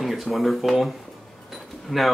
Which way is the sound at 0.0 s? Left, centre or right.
Centre.